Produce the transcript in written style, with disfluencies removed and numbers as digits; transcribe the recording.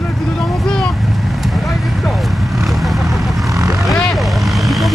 Plus dedans non plus, hein. Ah là, il est dedans. Eh.